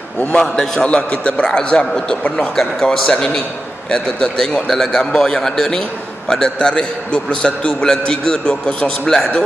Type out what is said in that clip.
Rumah, dan insyaAllah kita berazam untuk penuhkan kawasan ini. Ya, tuan-tuan tengok dalam gambar yang ada ni, pada tarikh 21 bulan 3 2011 tu.